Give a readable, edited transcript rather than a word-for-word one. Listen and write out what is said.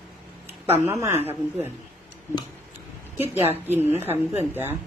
ตำมาม่าค่ะเพื่อนๆคิดอยากกินนะคะเพื่อนๆจ๋า